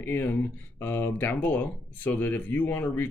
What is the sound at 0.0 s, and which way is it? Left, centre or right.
Speech, left.